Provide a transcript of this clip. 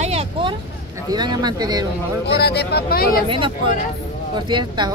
Cora. Así van a mantener un orden. Horas de papaya. Por lo menos por ciertas